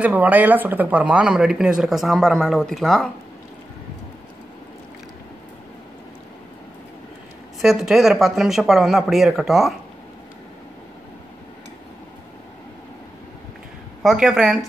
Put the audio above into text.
இப்போ வடையெல்லாம் சுட்டதுக்கு அப்புறமா நம்ம ரெடி பண்ணி வச்சுருக்க சாம்பாரை மேலே ஊற்றிக்கலாம். சேர்த்துட்டு இது ஒரு 10 நிமிஷம் போல் வந்து அப்படியே இருக்கட்டும். Okay friends,